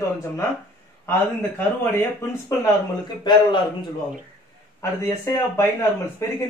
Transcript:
வரைஞ்சோம்னா அது இந்த கர்வுடைய பிரின்சிபல் நார்மலுக்கு பேரலா இருக்குன்னு சொல்லுவாங்க. அடுத்து SI of binormal spherical.